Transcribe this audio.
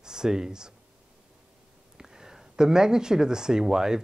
seas. The magnitude of the sea wave